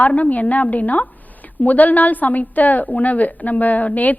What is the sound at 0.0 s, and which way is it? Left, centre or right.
A woman's voice, left.